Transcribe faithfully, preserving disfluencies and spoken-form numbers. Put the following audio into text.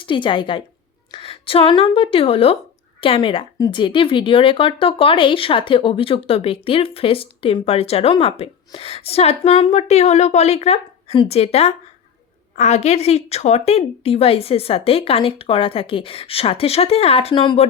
জায়গায়। ছ নম্বরটি হলো ক্যামেরা, যেটি ভিডিও রেকর্ড তো করেই, সাথে অভিযুক্ত ব্যক্তির ফেস টেম্পারেচারও মাপে। সাত নম্বরটি হলো পলিগ্রাফ, যেটা আগের সেই ছটি ডিভাইসের সাথে কানেক্ট করা থাকে। সাথে সাথে আট নম্বর।